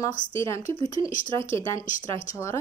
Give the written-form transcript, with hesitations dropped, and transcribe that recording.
İstəyirəm ki, bütün iştirak edən iştirakçılara.